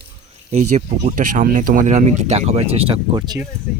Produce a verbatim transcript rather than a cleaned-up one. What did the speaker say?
এই যে পুকুরটা সামনে তোমাদের আমি দেখাবার চেষ্টা করছি।